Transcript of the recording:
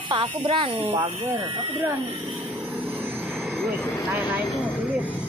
Aku berani. Pagar, aku berani. Gue naik-naiknya sulit.